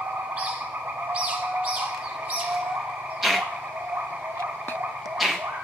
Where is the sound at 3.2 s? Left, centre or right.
Centre.